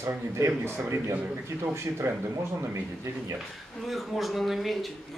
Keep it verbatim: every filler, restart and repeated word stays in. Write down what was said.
Сравнить древних с современными. Какие-то общие тренды можно наметить или нет? Ну, их можно наметить.